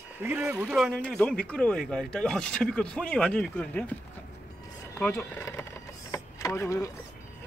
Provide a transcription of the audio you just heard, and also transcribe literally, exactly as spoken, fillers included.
여기를 못 들어가냐면 너무 미끄러워 얘가. 일단 어, 진짜 미끄러워. 손이 완전히 미끄러운데요. 도와줘. 도와줘. 그래도.